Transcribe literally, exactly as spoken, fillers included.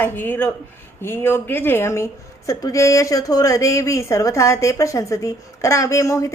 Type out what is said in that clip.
ही ही योग्य जे आम्ही. तुझे यश थोर देवी, सर्वथा ते प्रशंसती. करावे मोहित.